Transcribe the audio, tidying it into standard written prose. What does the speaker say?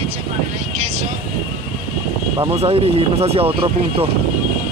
Vamos a dirigirnos hacia otro punto.